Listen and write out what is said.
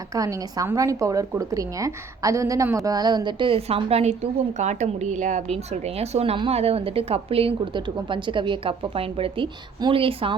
அக்கா நீங்கள் சாம்பிராணி பவுடர் கொடுக்குறீங்க, அது வந்து நம்மளால் வந்துட்டு சாம்பிராணி தூபம் காட்ட முடியல அப்படின்னு சொல்கிறீங்க. ஸோ நம்ம அதை வந்துட்டு கப்புலேயும் கொடுத்துட்ருக்கோம். பஞ்சகவ்ய கப்பை பயன்படுத்தி மூலிகை.